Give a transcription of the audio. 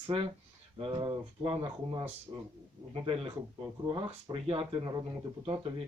Це в планах у нас в модельних округах сприяти народному депутатові.